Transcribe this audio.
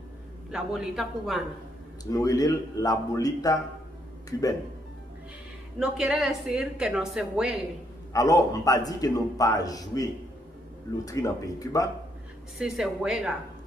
La bolita cubana. Nou rele l la bolita cubaine. No quiere decir que no se juegue. Alò, m pa di ke nou pa jwe lotri nan peyi Kiba. Sí se juega.